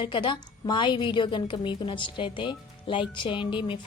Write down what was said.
కదా, మా ఈ వీడియో కనుక మీకు నచ్చినట్లయితే లైక్ చేయండి, మీ.